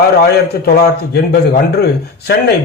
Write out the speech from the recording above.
6/1980 அன்று சென்னை.